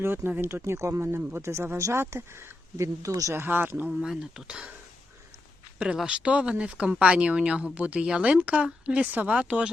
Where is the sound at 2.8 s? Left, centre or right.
Right.